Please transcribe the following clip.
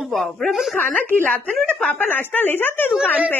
बाप रे, अपन खाना खिलाते ना बेटा, पापा नाश्ता ले जाते हैं दुकान पे।